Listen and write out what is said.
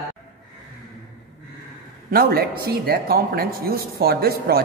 Now let's see the components used for this project.